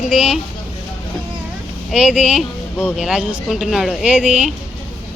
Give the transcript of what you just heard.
ఏది? ఓ ఎలా చూసుకుంటున్నాడు. ఏది?